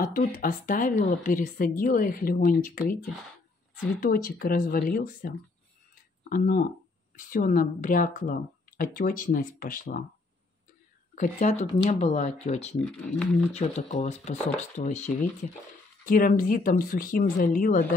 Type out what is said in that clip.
А тут оставила, пересадила их легонечко, видите? Цветочек развалился. Оно все набрякло, отечность пошла. Хотя тут не было отечности, ничего такого способствующего, видите? Керамзитом сухим залила.